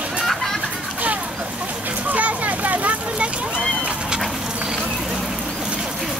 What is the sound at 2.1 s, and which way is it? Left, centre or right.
Vehicle, right.